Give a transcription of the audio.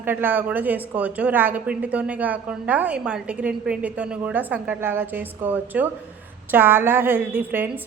సంకట్లాగా కూడా చేసుకోవచ్చు. రాగి పిండితోనే కాకుండా ఈ మల్టీగ్రెయిన్ పిండితోనే కూడా సంకట్లాగా చేసుకోవచ్చు. చాలా హెల్తీ ఫ్రెండ్స్.